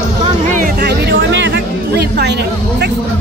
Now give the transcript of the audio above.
ต้องให้ถ่ายวิดีโอให้แม่สักนิดหน่อยเนี่ยสัก